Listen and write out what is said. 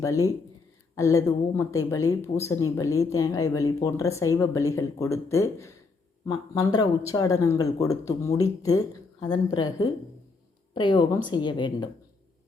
பலி அல்லது ஊமத்தை பலி, பூசணி பலி, தேங்காய் பலி போன்ற சைவ பலிகள் கொடுத்து மந்திர உச்சாடனங்கள் கொடுத்து முடித்து அதன் பிறகு பிரயோகம் செய்ய வேண்டும்.